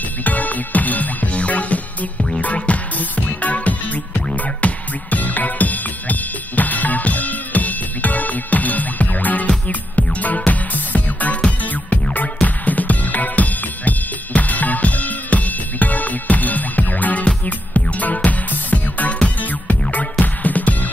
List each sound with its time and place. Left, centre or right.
0.2 s music: left